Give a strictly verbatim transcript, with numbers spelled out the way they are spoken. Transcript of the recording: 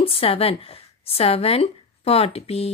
Seven. Seven pot. P.